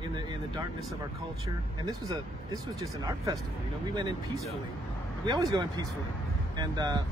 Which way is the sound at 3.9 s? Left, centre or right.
Centre.